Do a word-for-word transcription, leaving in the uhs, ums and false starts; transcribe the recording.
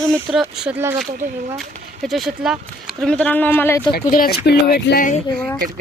मित्र शेतला जात होतो. हे बघा, ह्याच्या शेतला. तर मित्रांनो, आम्हाला इथं कुत्र्याचं पिल्लू भेटलं आहे. हे बघा.